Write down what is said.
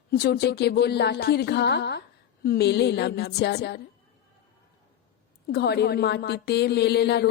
জোটে কেবল লাঠির ঘা, মেলে না বিচার। ঘরের মাটিতে মেলে না।